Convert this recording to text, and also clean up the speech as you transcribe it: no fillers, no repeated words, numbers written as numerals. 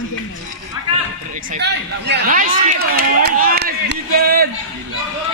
Excited. Nice! Nice defense!